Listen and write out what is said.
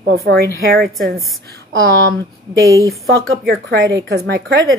For inheritance. They fuck up your credit, because my credit